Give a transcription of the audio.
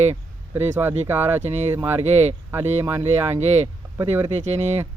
तरी स्वाधिकाराचे मार्गे आली मानले अंगे पतिव्रतेचे.